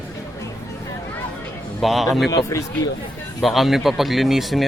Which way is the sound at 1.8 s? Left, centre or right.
Centre.